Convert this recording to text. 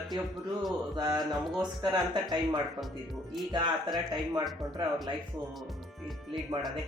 ಪ್ರತಿಯೊಬ್ಬರು ನಮಗೋಸ್ಕರ ಅಂತ ಟೈಮ್ ಮಾಡ್ಕೊತಿದ್ರು. ಈಗ ಆ ಥರ ಟೈಮ್ ಮಾಡಿಕೊಂಡ್ರೆ ಅವ್ರ ಲೈಫು ಲೀಡ್ ಮಾಡೋದೇ.